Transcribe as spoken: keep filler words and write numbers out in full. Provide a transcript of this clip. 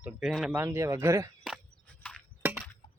તો ભેંને બાંધી આવ્યા ઘરે.